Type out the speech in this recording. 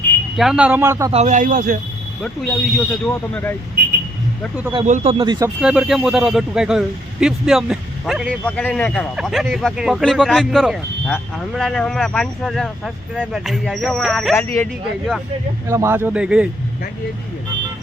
ક્યારના રમાડતા હતા, હવે આવ્યા છે. ગટુ આવી ગયો છે, જુઓ તમે ગાઈ. ગટુ તો કઈ બોલતો જ નથી. સબસ્ક્રાઈબર કેમ વધારવા ગટુ, કઈ ટિપ્સ દે અમને. પકડી પકડીને કરો, પકડી પકડી. પકડી પકડીને કરો. હમણાં ને હમણાં 500 સબસ્ક્રાઈબર થઈ જાય. જો આ ગાડી એડી ગઈ, જો. એટલે માં ચોદાઈ ગઈ. ગાડી એડી ગઈ.